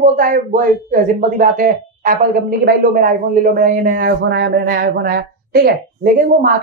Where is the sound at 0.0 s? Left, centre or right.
Right.